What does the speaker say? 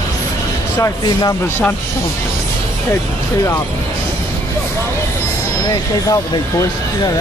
Safety in numbers, son. Keep up. Yeah, keep up with these boys. You know that.